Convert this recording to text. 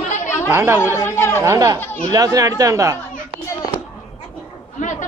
വേണ്ട വേണ്ട, ഉല്ലാസിനെ അടിച്ചാണ്ടാ.